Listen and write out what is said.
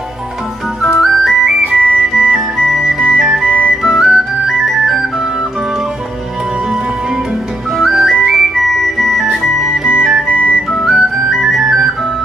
(no speech)